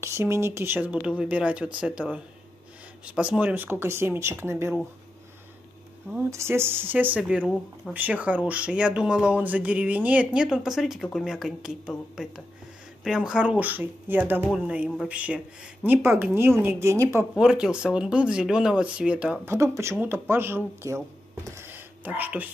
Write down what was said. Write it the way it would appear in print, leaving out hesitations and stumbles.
Семенники сейчас буду выбирать вот с этого. Сейчас посмотрим, сколько семечек наберу. Вот все соберу. Вообще хороший. Я думала, он задеревенеет. Нет, он, посмотрите, какой мяконький. Это. Прям хороший. Я довольна им вообще. Не погнил нигде, не попортился. Он был зеленого цвета. Потом почему-то пожелтел. Так что все.